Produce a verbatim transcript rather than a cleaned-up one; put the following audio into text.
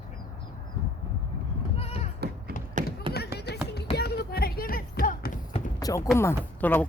엄마, 내가 신기한 거 발견했어. 조금만 돌아볼까?